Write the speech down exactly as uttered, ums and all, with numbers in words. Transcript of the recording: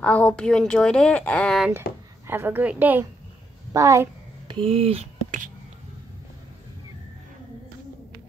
I hope you enjoyed it and have a great day. Bye. Peace.